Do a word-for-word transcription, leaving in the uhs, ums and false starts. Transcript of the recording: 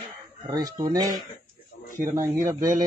Resto ne'e sira nang hira bele.